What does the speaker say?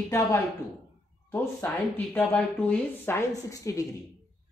Theta by 2, तो sine theta by 2 is sine 60 degree.